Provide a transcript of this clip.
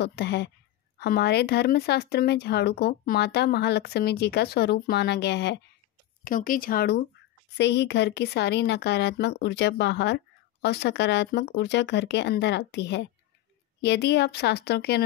होता है। हमारे धर्मशास्त्र में झाड़ू को माता महालक्ष्मी जी का स्वरूप माना गया है, क्योंकि झाड़ू से ही घर की सारी नकारात्मक ऊर्जा बाहर और सकारात्मक ऊर्जा घर के अंदर आती है। यदि आप शास्त्रों के